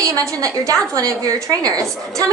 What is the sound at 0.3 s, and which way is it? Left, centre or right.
A woman's voice, right.